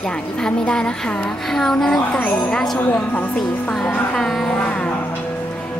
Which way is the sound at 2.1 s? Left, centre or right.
Left.